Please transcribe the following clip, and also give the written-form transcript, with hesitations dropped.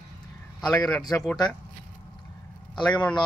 అలాగే రెడ్ సపోటా, అలాగే మనం.